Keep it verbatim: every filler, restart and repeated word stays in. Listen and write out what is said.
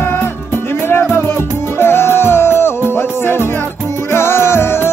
Que me leva à loucura, pode ser minha cura.